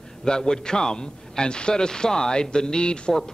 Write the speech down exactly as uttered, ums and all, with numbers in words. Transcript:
that would come and set aside the need for